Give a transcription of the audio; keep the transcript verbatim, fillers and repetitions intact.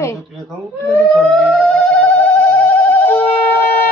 Gadu.